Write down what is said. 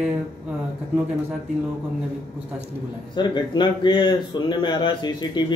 कथनों के अनुसार 3 लोगों को हमने अभी पूछताछ के लिए बुलाया। सर, घटना के सुनने में आ रहा है सीसीटीवी।